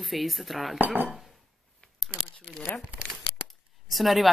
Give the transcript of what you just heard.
Faced, tra l'altro. Lo faccio vedere. Sono arrivati.